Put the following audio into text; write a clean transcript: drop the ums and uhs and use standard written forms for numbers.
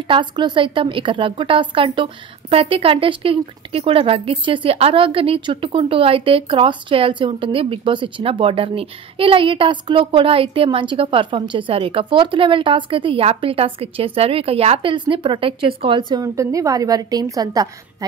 Task లో సైతం ఇక రగ్గు టాస్క్ అంటూ ప్రతి కంటెస్టెంట్ కి కూడా రగ్గిచ్చేసి ఆ రగ్గుని చుట్టుకుంటూ అయితే క్రాస్ చేయాల్సి ఉంటుంది బిగ్ బాస్ ఇచ్చిన బార్డర్ ని. ఇలా ఈ టాస్క్ లో కూడా అయితే మంచిగా పర్ఫామ్ చేశారు. ఇక fourth level task అయితే యాపిల్ టాస్క్ ఇచ్చేశారు. ఇక యాపిల్స్ ని ప్రొటెక్ట్ చేసుకోవాల్సి ఉంటుంది వారి వారి టీమ్స్ అంతా.